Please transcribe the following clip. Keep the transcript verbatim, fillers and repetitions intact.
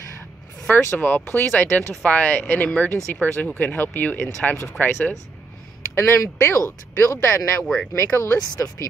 First of all, please identify an emergency person who can help you in times of crisis. And then build, build that network. Make a list of people.